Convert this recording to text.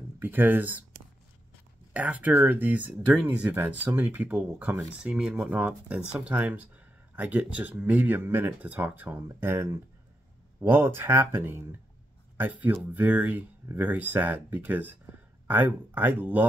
Because during these events, so many people will come and see me and whatnot, and sometimes I get just maybe a minute to talk to them. And while it's happening, I feel very, very sad because I love